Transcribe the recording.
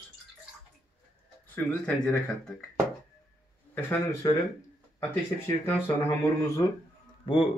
Suyumuzu tencereye kattık. Efendim söyleyeyim, ateşte pişirdikten sonra hamurumuzu bu